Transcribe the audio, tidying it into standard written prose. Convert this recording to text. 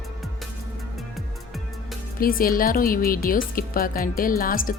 Please ಎಲ್ಲರೂ ಈ video skip ಹಾಕಂಟೆ last.